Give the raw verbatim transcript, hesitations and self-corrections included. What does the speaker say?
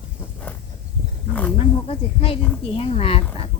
นี่มันหกก็สิไข่ที่กี่แห้งนาตา